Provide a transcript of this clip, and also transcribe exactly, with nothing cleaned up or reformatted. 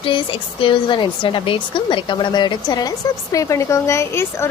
Exclusive and instant அப்டேட்ஸ்க்கு மறக்காம நம்ம YouTube சேனலை சப்ஸ்கிரைப் பண்ணிக்கோங்க. இஸ் ஒரு.